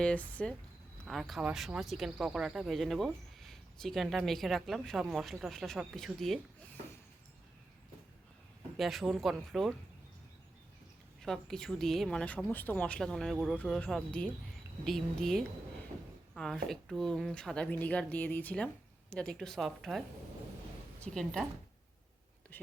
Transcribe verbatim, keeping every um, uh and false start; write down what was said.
এসছে। আর খাওয়ার সময় চিকেন পকোড়াটা ভেজে নেব। চিকেনটা মেখে রাখলাম সব মশলা টশলা সব কিছু দিয়ে, বেসন, কর্নফ্লোর সব কিছু দিয়ে, মানে সমস্ত মশলা, ধনের গুঁড়ো টুড়ো সব দিয়ে, ডিম দিয়ে, আর একটু সাদা ভিনিগার দিয়ে দিয়েছিলাম যাতে একটু সফট হয় চিকেনটা। তো।